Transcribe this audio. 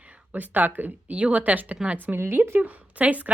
Ось так, його теж 15 мл. Цей скраб.